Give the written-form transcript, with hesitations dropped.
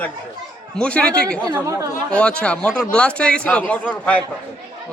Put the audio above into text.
মুসুরি থেকে। ও আচ্ছা, motor blast হয়ে গেছিল। Motor fire.